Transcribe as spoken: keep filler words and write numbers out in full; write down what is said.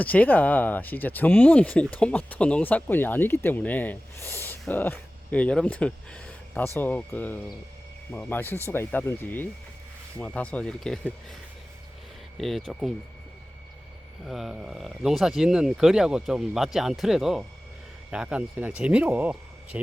제가 진짜 전문 토마토 농사꾼이 아니기 때문에 어, 예, 여러분들 다소 그 뭐 말실수가 있다든지 뭐 다소 이렇게 예, 조금 어, 농사 짓는 거리하고 좀 맞지 않더라도 약간 그냥 재미로.